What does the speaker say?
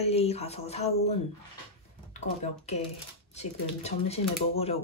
빨리 가서 사온 거 몇 개 지금 점심에 먹으려고.